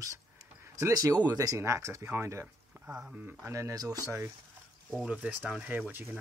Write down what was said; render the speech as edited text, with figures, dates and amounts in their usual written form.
So literally all of this you can access behind it. And then there's also all of this down here which you can